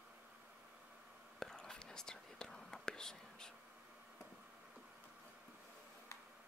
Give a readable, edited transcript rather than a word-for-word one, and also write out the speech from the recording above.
Però la finestra dietro non ha più senso.